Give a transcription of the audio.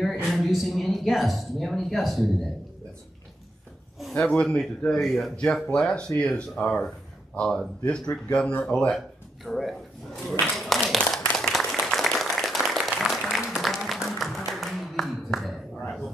Introducing any guests. Do we have any guests here today? Yes. I have with me today Jeff Blass. He is our district governor-elect. Correct. All right.